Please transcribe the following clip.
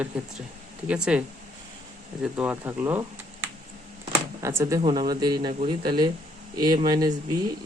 ক্ষেত্রে, ঠিক আছে? এই যে দেওয়া থাকলো। আচ্ছা দেখুন, আমরা দেরি না করি, তাহলে এ মাইনাস বি।